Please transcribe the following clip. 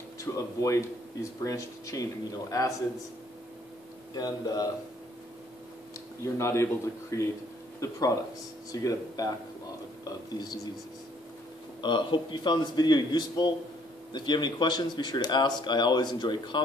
to avoid these branched chain amino acids, and you're not able to create the products. So you get a backlog of these diseases. Hope you found this video useful. If you have any questions, be sure to ask. I always enjoy comments.